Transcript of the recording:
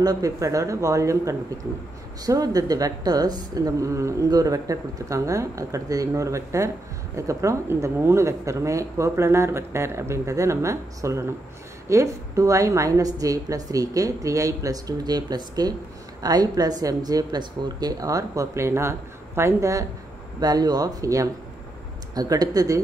பைப்படோட volume கண்டுபிடிக்கணும். So the vectors, இந்த இங்கே ஒரு வெக்டர் கொடுத்துருக்காங்க, அதுக்கடுத்தது இன்னொரு வெக்டர், அதுக்கப்புறம் இந்த மூணு வெக்டருமே கோப்ளனார் வெக்டர் அப்படின்றத நம்ம சொல்லணும். If 2i minus j plus 3k, 3i plus 2j plus k, I plus mj plus 4k are coplanar, find the value of m. அதுக்கடுத்தது.